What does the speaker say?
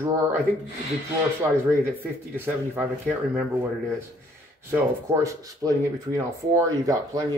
Drawer, I think the drawer slot is rated at 50 to 75. I can't remember what it is. So, of course, splitting it between all four, you got plenty.